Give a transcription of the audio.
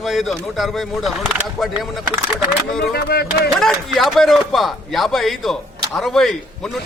5, 163, రెండు చాక్పాటు ఏమన్నా కూర్చుకోండి. 300, 150 రూపాయ, 55, 60, 300.